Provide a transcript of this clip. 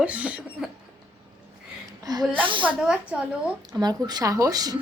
বললাম কতবার চলো। আমার খুব সাহস।